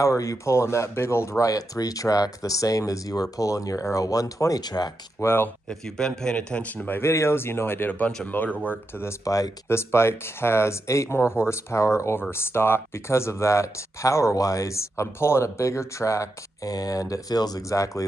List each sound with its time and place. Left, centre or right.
0.0 s speech: left
1.4 s speech: left
4.8 s speech: left
5.2 s speech: left
5.7 s speech: centre; by 7.0 s left
7.0 s speech: left
9.2 s speech: left
9.7 s speech: left